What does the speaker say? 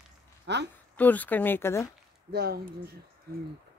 А? Тоже скамейка, да? Да, тоже скамейка.